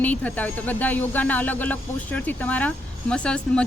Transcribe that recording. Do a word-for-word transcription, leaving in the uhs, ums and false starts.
નહીં થતા હોય. તો બધા યોગાના અલગ અલગ પોસ્ચરથી તમારા મસલ્સ.